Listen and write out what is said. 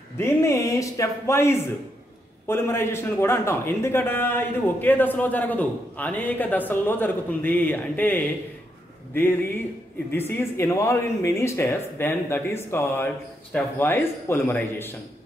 దీన్ని step wise polymerisation అని కూడా అంటాం. ఎందుకట ఇది ఒకే దశలో జరగదు, అనేక దశల్లో జరుగుతుంది. అంటే this is involve in many steps, then that is called step wise polymerization.